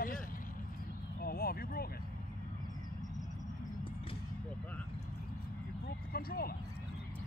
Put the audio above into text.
Oh, what, have you broke it? Broke that. You broke the controller?